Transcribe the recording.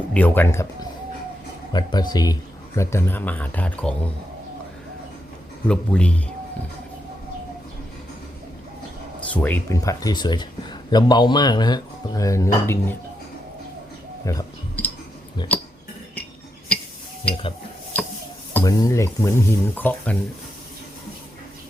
เดียวกันครับ วัดพระศรีรัตนมหาธาตุของ ลพบุรี สวยเป็นพระที่สวย แล้วเบามากนะฮะเนื้อดินเนี่ย นะครับ เนี่ยครับ เหมือนเหล็กเหมือนหินเคาะกัน